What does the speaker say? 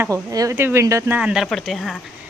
हो, ते विंडोत ना अंधार पडतोय. हां.